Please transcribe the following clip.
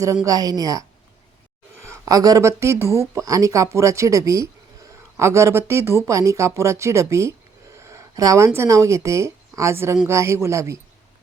रंग आहे निळा. अगरबत्ती, धूप आणि कापुराची डबी. अगरबत्ती, धूप आणि कापुराची डबी. रावांचं नाव घेते, आज रंग आहे गुलाबी.